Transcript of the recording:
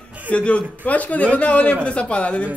Você deu. Eu acho que eu lembro, não, eu lembro dessa parada, eu lembro.